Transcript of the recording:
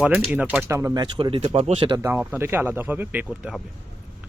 পারেন, ইনার পার্টটা আমরা ম্যাচ করে দিতে পারবো, সেটার দাম আপনাদেরকে আলাদাভাবে পে করতে হবে।